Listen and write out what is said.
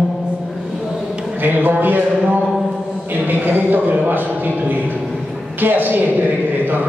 Del gobierno el decreto que lo va a sustituir. ¿Qué hacía este decreto?